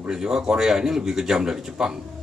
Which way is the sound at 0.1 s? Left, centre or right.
Centre.